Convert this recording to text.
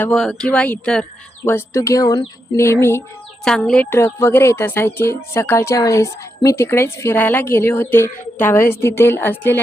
व किंवा इतर वस्तू घेऊन नेहमी चांगले ट्रक वगैरे येत असायचे. सकाळच्या वेळेस मी तिकडेच फिरायला गेले होते. त्यावेळेस तिथे असलेल्या.